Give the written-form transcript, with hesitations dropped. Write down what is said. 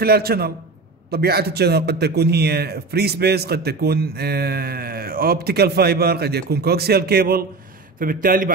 خلال channel. طبيعة ال channel قد تكون هي free space، قد تكون optical fiber، قد يكون coaxial cable. فبالتالي.